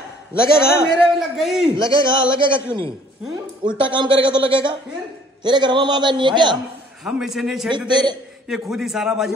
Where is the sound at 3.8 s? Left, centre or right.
Right.